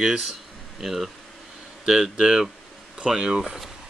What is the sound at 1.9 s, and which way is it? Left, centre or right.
Speech, centre.